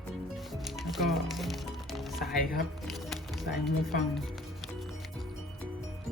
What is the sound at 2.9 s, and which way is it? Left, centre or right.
Speech, centre.